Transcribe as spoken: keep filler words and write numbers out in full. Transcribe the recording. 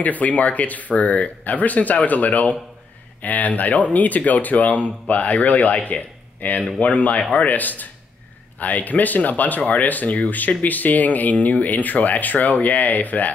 To flea markets for ever since I was a little, and I don't need to go to them, but I really like it. And one of my artists, I commissioned a bunch of artists, and you should be seeing a new intro extra, yay for that.